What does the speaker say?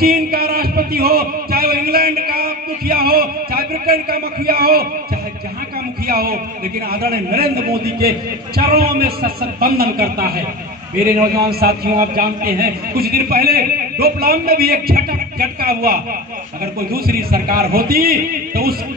चीन का राष्ट्रपति हो, चाहे वो इंग्लैंड का मुखिया हो, चाहे ब्रिटेन का मुखिया हो, चाहे जहां का मुखिया हो, लेकिन आदरणीय नरेंद्र मोदी के चरणों में सत सत वंदन करता है। मेरे नौजवान साथियों, आप जानते हैं कुछ दिन पहले डोकलाम में भी एक झटका हुआ। अगर कोई दूसरी सरकार होती तो उस